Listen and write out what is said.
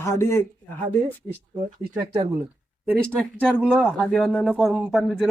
Hardy স্ট্রাকচারগুলো, এর স্ট্রাকচারগুলো hardy অন্যান্য কোম্পানির।